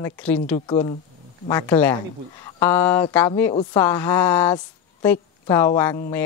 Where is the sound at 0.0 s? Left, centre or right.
Centre.